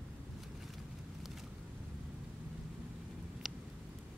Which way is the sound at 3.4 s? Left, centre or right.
Centre.